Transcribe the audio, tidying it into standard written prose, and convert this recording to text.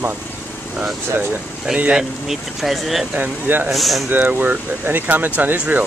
Month today. Yeah. Are you going to meet the president? And yeah, and were any comments on Israel?